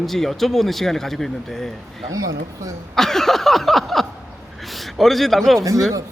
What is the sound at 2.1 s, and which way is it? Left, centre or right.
Speech, right.